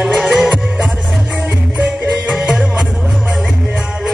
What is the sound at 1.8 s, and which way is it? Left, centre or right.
Music, centre.